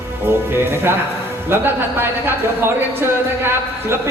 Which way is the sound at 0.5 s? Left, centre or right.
Right.